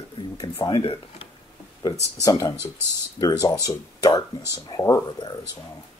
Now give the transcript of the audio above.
We can find it. But sometimes there is also darkness and horror there as well.